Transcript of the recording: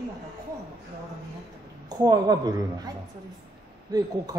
今がコアのモードになっております。コアがブルーなんだ。はい、そうです。で、こう。